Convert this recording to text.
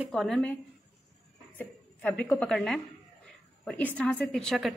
Corner में से fabric को पकड़ना है और इस तरह से तिरछा करते।